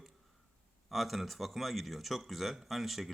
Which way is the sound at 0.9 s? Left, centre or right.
Centre.